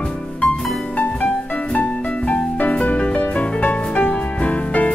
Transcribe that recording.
(no speech)